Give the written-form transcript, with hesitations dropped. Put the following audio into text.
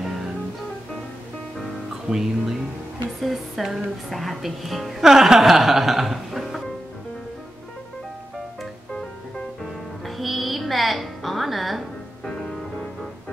And queenly. This is so sappy. He met Anna.